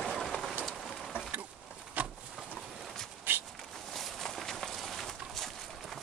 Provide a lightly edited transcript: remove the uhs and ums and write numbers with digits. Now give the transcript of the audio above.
Go.